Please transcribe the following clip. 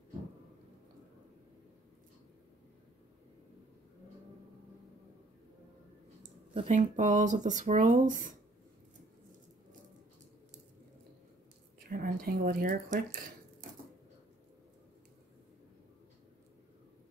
The pink balls with the swirls. Try and untangle it here quick.